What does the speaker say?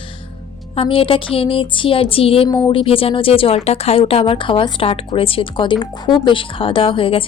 আমি এটা খেয়ে নিচ্ছি। আর জিরে মৌরি ভেজানো যে জলটা খাই ওটা আবার খাওয়া স্টার্ট করেছি। কদিন খুব বেশি খাওয়া দাওয়া হয়ে গেছে।